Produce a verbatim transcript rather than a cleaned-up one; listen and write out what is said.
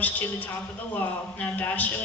To the top of the wall. Now dash.